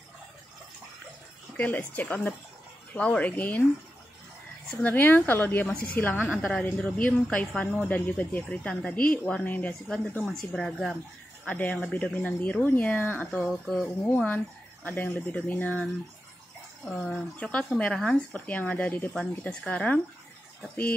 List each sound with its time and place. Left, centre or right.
1.6 s speech: centre
4.6 s speech: centre
10.2 s speech: centre
11.4 s speech: centre
13.5 s speech: centre
14.2 s speech: centre
16.9 s speech: centre